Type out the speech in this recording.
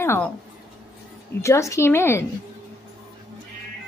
Now. You just came in.